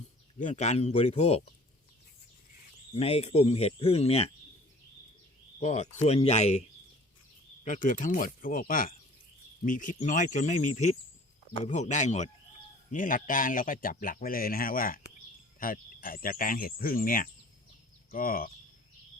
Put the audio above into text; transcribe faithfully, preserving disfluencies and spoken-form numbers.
เรื่องการบริโภค ในกลุ่มเห็ดผึ้งเนี่ย ก็ส่วนใหญ่ ก็เกือบทั้งหมดเขาบอกว่า มีพิษน้อยจนไม่มีพิษ บริโภคได้หมด นี่หลักการเราก็จับหลักไว้เลยนะฮะว่า ถ้าจะแกงเห็ดผึ้งเนี่ย ก็